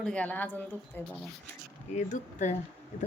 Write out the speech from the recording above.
गुडघ्याला अजून दुखतंय बघा, हे दुखतंय इथं.